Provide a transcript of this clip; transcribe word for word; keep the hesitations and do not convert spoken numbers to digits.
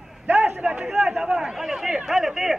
Дальше, блядь, играй, давай! Халя, ты, Халя, ты!